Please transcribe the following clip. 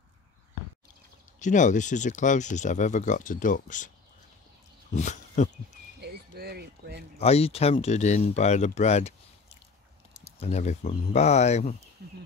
Do you know, this is the closest I've ever got to ducks. It's very friendly. Are you tempted in by the bread and everything? Bye.